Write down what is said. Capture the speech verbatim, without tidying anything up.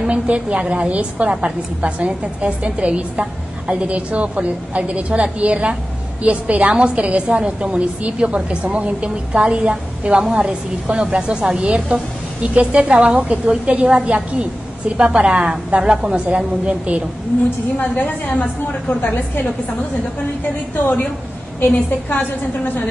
Realmente te agradezco la participación en esta, esta entrevista al derecho, por el, al derecho a la tierra, y esperamos que regreses a nuestro municipio porque somos gente muy cálida, te vamos a recibir con los brazos abiertos y que este trabajo que tú hoy te llevas de aquí sirva para darlo a conocer al mundo entero. Muchísimas gracias, y además como recordarles que lo que estamos haciendo acá en el territorio, en este caso el Centro Nacional